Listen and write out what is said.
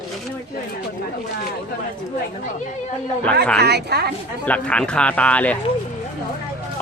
หลักฐาน หลักฐานคาตาเลย